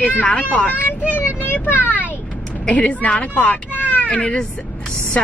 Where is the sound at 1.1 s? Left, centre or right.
Left.